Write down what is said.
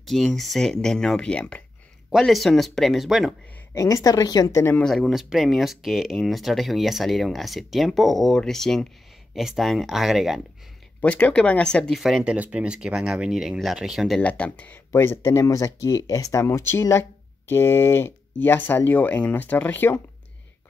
15 de noviembre. ¿Cuáles son los premios? Bueno, en esta región tenemos algunos premios que en nuestra región ya salieron hace tiempo o recién están agregando. Pues creo que van a ser diferentes los premios que van a venir en la región de LATAM. Pues tenemos aquí esta mochila que ya salió en nuestra región.